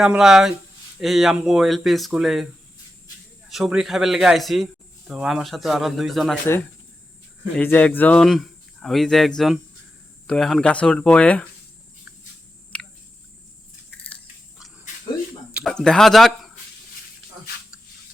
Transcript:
আমরা এই আমগো এলপি স্কুলে সবরি খাইবার লেগে আইছি। তো আমার সাথে আরো দুইজন আছে, এই যে একজন, ওই যে একজন। তো এখন গাছে উঠবো, দেখা যাক।